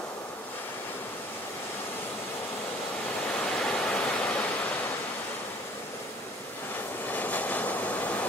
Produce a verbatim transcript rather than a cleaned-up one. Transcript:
(no speech)